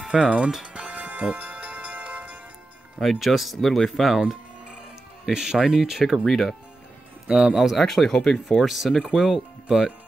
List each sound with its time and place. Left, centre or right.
0.0 s music: right
0.7 s music: right
3.0 s speech: centre
3.5 s speech: centre
5.3 s speech: centre
6.1 s speech: centre
7.2 s speech: centre
7.5 s speech: centre
7.8 s speech: centre
8.6 s speech: centre